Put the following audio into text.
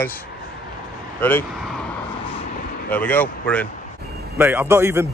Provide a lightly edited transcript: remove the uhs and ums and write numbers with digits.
Ready? There we go, we're in. Mate, I've not even